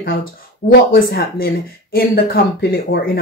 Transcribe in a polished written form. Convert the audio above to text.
Out what was happening in the company or in